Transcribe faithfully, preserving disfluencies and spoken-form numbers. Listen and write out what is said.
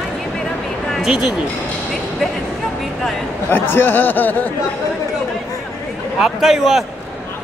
ये मेरा बेटा है। जी जी जी। मेरी बहन का बेटा है। अच्छा। आपका ही हुआ।